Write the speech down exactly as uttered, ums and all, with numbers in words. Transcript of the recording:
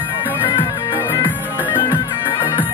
(no speech)